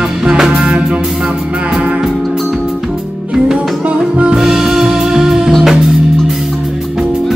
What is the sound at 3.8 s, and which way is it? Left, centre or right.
Music, right.